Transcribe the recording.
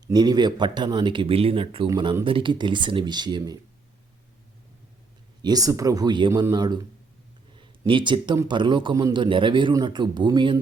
నినివే పట్టణానికి వెళ్ళినట్లు మనందరికీ తెలిసిన విషయమే. యేసుప్రభు ఏమన్నాడు? నీ చిత్తం పరలోకమందు నెరవేరునట్లు భూమి.